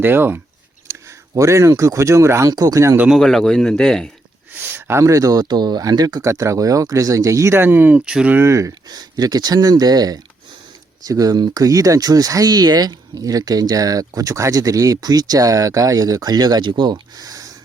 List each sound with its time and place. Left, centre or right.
0.0 s speech: right
1.4 s speech: right
2.5 s speech: right
3.2 s speech: centre
4.6 s speech: right
6.2 s speech: right
7.6 s speech: right
8.3 s speech: right
8.9 s speech: right